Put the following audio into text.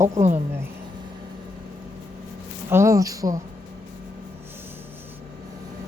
거꾸로 넣네. 아우, 추워.